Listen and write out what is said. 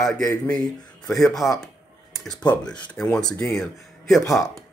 Gave me for hip hop is published. And once again, hip hop.